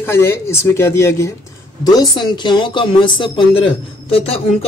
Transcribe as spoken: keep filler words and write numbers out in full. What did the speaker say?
देखा जाए इसमें क्या दिया गया है, दो संख्याओं का मस पंद्रह तथा उनका।